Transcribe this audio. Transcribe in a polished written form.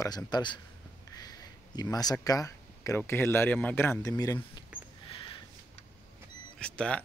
Para sentarse. Y más acá, creo que es el área más grande, miren. Está